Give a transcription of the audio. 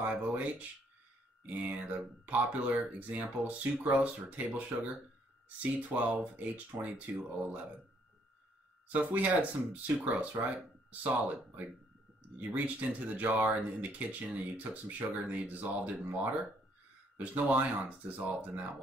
5OH. And a popular example, sucrose or table sugar, C12H22O11. So if we had some sucrose, right, solid, like you reached into the jar in the kitchen and you took some sugar and then you dissolved it in water, there's no ions dissolved in that